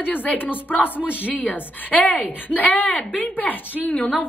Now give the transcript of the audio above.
Dizer que nos próximos dias, ei, é bem pertinho, não.